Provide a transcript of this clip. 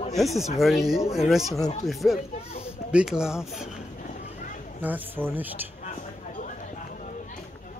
This is very a restaurant with a big love, nice furnished.